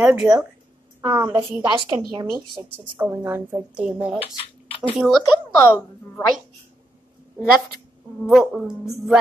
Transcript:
No joke. If you guys can hear me, since it's going on for 3 minutes. If you look at the right, left,